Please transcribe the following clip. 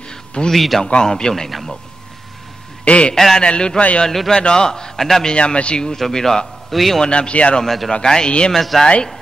ဘူးသီးတောင်ကောင်းအောင်ပြုတ်နိုင်တာမဟုတ်ဘူး။အေးအဲ့ဒါနဲ့လူထွက်ရောလူထွက်တော့အတတ်ပညာမရှိဘူးဆိုပြီးတော့သူကြီးဝန်ထမ်းဖြစ်ရတော့မယ်ဆိုတော့ဂိုင်းအရင်မဆိုင်။